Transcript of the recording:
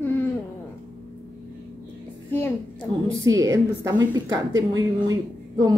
100. Un 100, pues está muy picante, muy, muy, como.